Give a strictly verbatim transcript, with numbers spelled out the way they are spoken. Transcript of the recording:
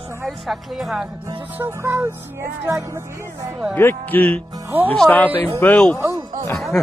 Naar huis ga kleren aan doen. Het is zo koud. Ja, in vergelijking met gisteren. Ricky, je staat in beeld. Oh.